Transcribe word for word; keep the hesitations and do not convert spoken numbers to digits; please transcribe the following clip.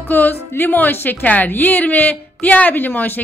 Dokuz, limon şeker yirmi, diğer bir limon şeker.